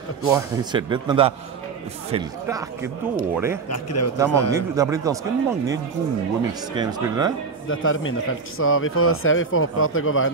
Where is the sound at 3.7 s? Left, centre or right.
Left.